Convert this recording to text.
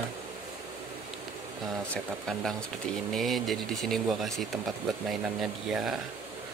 Setup kandang seperti ini. Jadi di sini gua kasih tempat buat mainannya dia.